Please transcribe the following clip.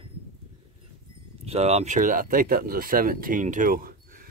So I'm sure that, I think that was a 17 too.